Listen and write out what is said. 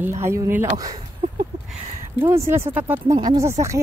Layo nila. Oh. Doon sila sa tapat ng ano sasakyan.